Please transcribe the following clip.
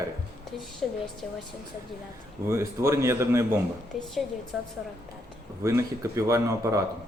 1289. Створення ядерної бомби. 1945. Винахід копіювального апарату.